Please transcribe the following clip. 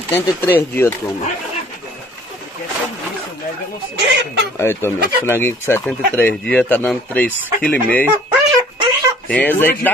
73 dias, turma. Aí, turma, franguinho com 73 dias, tá dando 3,5 kg. Tem esse aí que dá.